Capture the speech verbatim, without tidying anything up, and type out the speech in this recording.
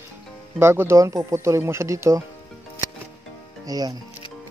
Bago doon, puputulin mo siya dito. Ayan.